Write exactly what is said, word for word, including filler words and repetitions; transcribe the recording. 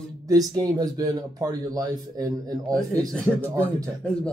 This game has been a part of your life and in all phases of the architect. It's